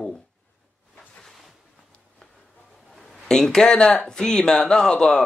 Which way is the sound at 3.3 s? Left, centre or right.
Centre.